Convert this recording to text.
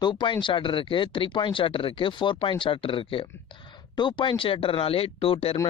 2 point starter இருக்குது, 3 point starter இருக்குது, 4 point starter இருக்குது. 2 பாயிண்ட் ஸ்டார்டர்னாலே 2 டெர்மினல்.